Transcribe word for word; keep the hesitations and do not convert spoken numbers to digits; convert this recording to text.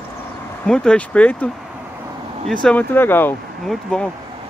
Muito respeito. Isso é muito legal, muito bom.